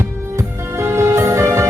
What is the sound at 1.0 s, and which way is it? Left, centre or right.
Music, right.